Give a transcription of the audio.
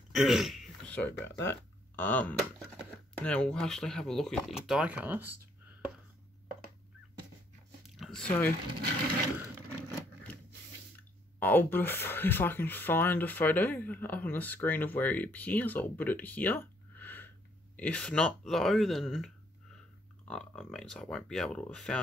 Sorry about that. Now we'll actually have a look at the diecast. So, I'll put, if I can find a photo up on the screen of where he appears, I'll put it here. If not, though, then it means I won't be able to have found.